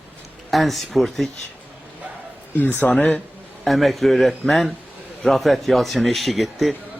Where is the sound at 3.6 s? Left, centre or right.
Centre.